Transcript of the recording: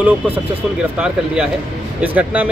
लोग को सक्सेसफुल गिरफ्तार कर लिया है। इस घटना में।